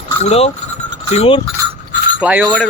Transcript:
পুরো সিঙ্গুর ফ্লাইওভারের।